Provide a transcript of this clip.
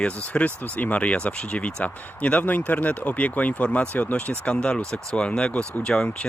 Jezus Chrystus i Maryja Zawsze Dziewica. Niedawno internet obiegła informacja odnośnie skandalu seksualnego z udziałem księdza.